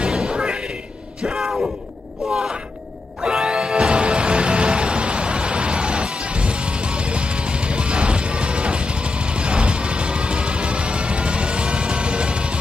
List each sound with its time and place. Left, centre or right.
0.0 s a sound: centre
1.2 s speech: centre
3.4 s music: centre